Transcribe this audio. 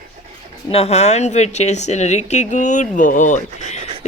నా hand fit చేసిన Ricky good bye.